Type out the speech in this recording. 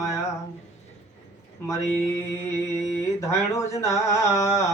મારી ધાયણોજના.